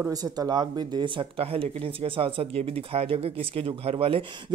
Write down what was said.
और इसे तलाक भी दे सकता है। लेकिन इसके साथ साथ ये भी दिखाया जाएगा कि इसके जो घर वाले।